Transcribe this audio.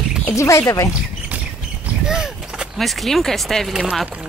Одевай давай. Мы с Климкой оставили Маку.